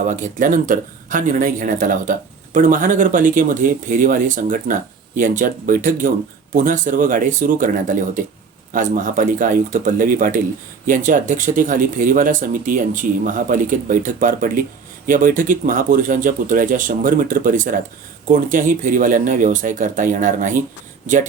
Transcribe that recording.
घेतल्यानंतर हा निर्णय घेण्यात आला होता. पण महानगरपालिकेमध्ये फेरीवाले संघटना यांच्यात बैठक घेऊन पुन्हा सर्व गाडे सुरू करण्यात आले होते. आज महापालिका आयुक्त पल्लवी पाटील यांच्या अध्यक्षतेखाली फेरीवाला समिती यांची महापालिकेत बैठक पार पडली. या बैठकीत महापुरुषांच्या पुतळ्याच्या 100 मीटर परिसरात कोणत्याही फेरीवाल्यांना व्यवसाय करता येणार नाही. ज्या